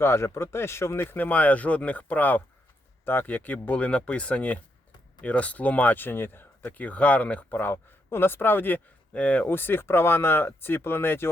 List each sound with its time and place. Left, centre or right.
0.0 s speech: left